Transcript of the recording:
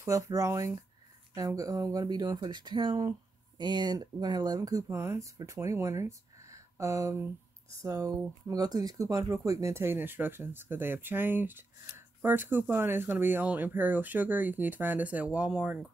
12th drawing that I'm going to be doing for this channel. And we're going to have 11 coupons for 20 winners. So I'm going to go through these coupons real quick, then tell you the instructions because they have changed. First coupon is going to be on Imperial Sugar. You can find this at Walmart and